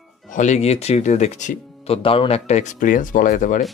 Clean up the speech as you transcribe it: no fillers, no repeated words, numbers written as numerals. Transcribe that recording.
হলে গিয়ে 3D দেখছি, তো দারুণ একটা এক্সপিরিয়েন্স বলা যেতে পারে।